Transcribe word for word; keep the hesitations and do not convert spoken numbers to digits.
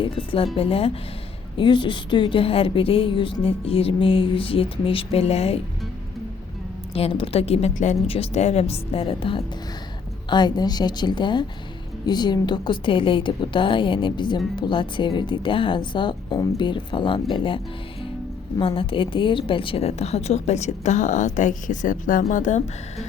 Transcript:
Qızlar, belə yüz üstü idi hər biri, yüz iyirmi, yüz yetmiş belə. Yəni burada qiymətlərini göstərirəm sizlərə daha aydın şəkildə. yüz iyirmi doqquz T L idi bu da. Yəni bizim pula çevirdikdə hardasa on bir falan belə manat edir. Bəlkə də daha çox, bəlkə də daha az, dəqiq hesablamadım.